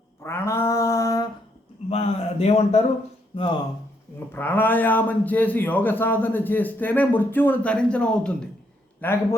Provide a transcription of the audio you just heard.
అదేమంటారు, ప్రాణాయామం చేసి యోగ సాధన చేస్తేనే మృత్యువును తరించడం అవుతుంది. లేకపోతే.